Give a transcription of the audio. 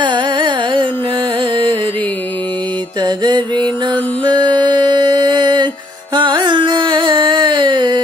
நரி ததறி நம்ம.